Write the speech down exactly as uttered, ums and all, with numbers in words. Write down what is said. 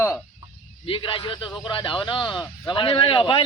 બીક રાખ્યો તો છોકરો આ ધાવો ન. અને ભાઈ અભાઈ.